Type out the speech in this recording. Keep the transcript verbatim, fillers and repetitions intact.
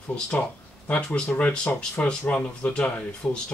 Full stop. That was the Red Sox first run of the day. Full stop.